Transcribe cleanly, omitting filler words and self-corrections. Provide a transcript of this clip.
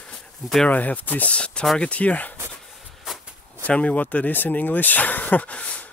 And there I have this target here. Tell me what that is in English.